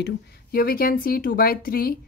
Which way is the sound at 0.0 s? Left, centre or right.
Left.